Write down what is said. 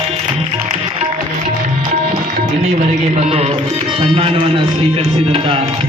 ಇಲ್ಲಿಯವರೆಗೆ ಬಂದು ಸನ್ಮಾನವನ್ನು ಸ್ವೀಕರಿಸಿದಂತ.